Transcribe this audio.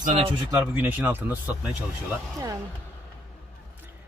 Zaten çocuklar bu güneşin altında su satmaya çalışıyorlar. Yani.